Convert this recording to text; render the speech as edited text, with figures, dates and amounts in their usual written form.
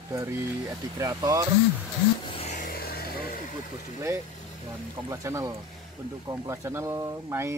Dari Edi Kreator, terus ikut Bos Cilik dan Kompleks Channel. Untuk Kompleks Channel main.